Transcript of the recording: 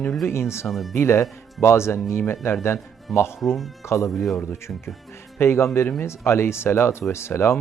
Gönüllü insanı bile bazen nimetlerden mahrum kalabiliyordu çünkü. Peygamberimiz aleyhissalatu vesselam.